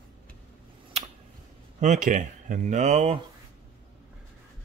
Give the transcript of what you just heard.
Okay, and now